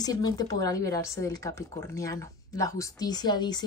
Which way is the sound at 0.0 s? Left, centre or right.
Centre.